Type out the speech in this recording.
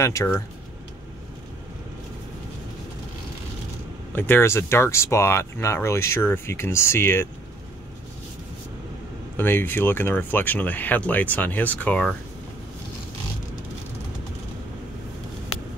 Center. Like there is a dark spot. I'm not really sure if you can see it, but maybe if you look in the reflection of the headlights on his car.